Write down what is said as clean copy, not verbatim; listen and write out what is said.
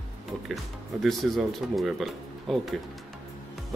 Okay, this is also movable. Okay.